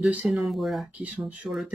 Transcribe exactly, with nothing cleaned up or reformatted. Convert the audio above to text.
De ces nombres-là qui sont sur le